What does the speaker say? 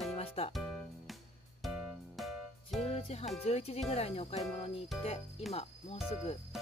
なりました。10時半、11時ぐらいにお買い物に行って、今もうすぐ。